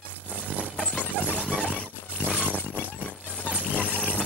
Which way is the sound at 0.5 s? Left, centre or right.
Left.